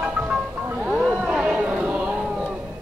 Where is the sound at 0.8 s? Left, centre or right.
Centre.